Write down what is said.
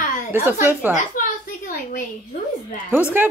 This a flip-flop. That's what I was thinking, like, wait, who is that? Whose cup?